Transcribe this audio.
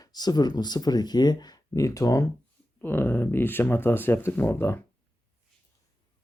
0,02 Newton. Bir işlem hatası yaptık mı orada?